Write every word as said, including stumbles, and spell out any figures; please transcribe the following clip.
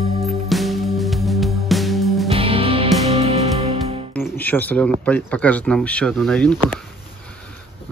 Сейчас Алена покажет нам еще одну новинку.